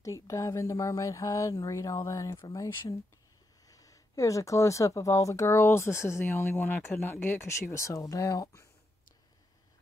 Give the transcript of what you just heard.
Deep dive into Mermaid Hide and read all that information. Here's a close-up of all the girls. This is the only one I could not get because she was sold out.